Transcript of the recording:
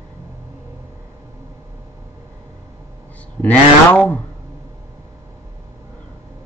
Now.